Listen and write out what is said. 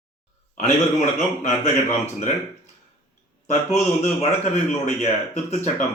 அனைவருக்கும் வணக்கம். நான் அட்வொகேட் ராமச்சந்திரன். தற்போது வழக்கறிஞர்களுடைய திருத்தச் சட்டம்.